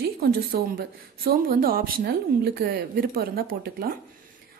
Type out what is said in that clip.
கொஞ்சம் சோம்பு. சோம்பு வந்து ஆப்ஷனல், உங்களுக்கு விருப்பம் இருந்தால் போட்டுக்கலாம்.